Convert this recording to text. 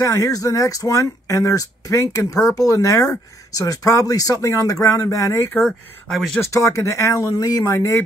Now here's the next one, and there's pink and purple in there. So there's probably something on the ground in Banacre. I was just talking to Alan Lee, my neighbor.